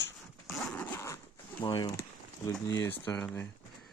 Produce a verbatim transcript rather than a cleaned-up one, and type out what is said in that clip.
Маю з однієї сторони.